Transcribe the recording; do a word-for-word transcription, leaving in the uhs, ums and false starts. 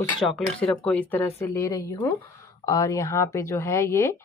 उस chocolate syrup को इस तरह से ले रही हूँ और यहाँ पे जो है ये।